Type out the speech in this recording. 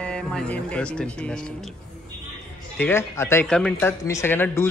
माझी आणि first international. ठीक आहे, आता एका मिनिटात मी सगळ्यांना डूज.